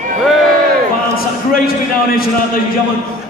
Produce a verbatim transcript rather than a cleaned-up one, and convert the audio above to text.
Hey! Fantastic. Great to be down here tonight, ladies and gentlemen.